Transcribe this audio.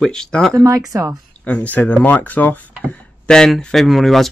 Switch that. The mic's off. And say the mic's off. Then, for everyone who has